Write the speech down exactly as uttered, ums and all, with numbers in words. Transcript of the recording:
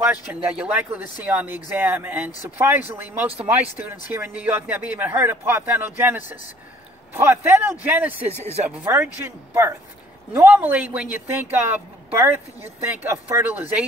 Question that you're likely to see on the exam, and surprisingly, most of my students here in New York never even heard of parthenogenesis. Parthenogenesis is a virgin birth. Normally, when you think of birth, you think of fertilization.